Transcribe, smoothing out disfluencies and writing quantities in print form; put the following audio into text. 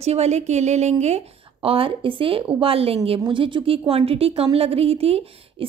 कच्चे वाले केले लेंगे और इसे उबाल लेंगे। मुझे चूँकि क्वांटिटी कम लग रही थी।